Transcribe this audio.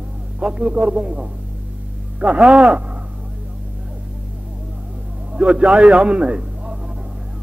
कत्ल कर दूंगा। कहां? जो जाए अमन है।